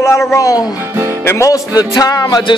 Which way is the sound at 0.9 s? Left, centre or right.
Right.